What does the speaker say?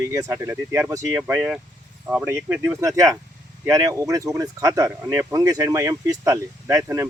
એ છાંટેલી હતી. ત્યાર પછી એ ભાઈએ આપણે 21 દિવસના થયા ત્યારે 19-19 ખાતર અને ફંગીસાઇડમાં M45, ડાયથન એમ.